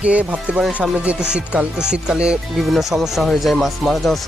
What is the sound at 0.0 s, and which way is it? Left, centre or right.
Speech, centre.